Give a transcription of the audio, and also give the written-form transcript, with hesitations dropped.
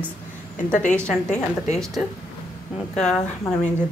ఎంత టేస్ట్ అంటే అంత టేస్ట్. ఇంకా మనం ఏం చేద్దాం.